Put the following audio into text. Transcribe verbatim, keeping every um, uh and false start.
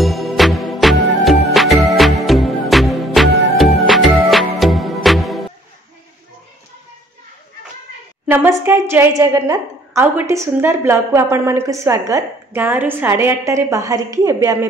ନମସ୍କାର, ଜୟ ଜଗନ୍ନାଥ। ଆଉ ଗୋଟେ ସୁନ୍ଦର ବ୍ଲଗକୁ ଆପଣମାନଙ୍କୁ ସ୍ୱାଗତ। ଗାଁରୁ ସାଢ଼େ ଆଠଟାରେ ବାହାରିକି ଏବେ ଆମେ।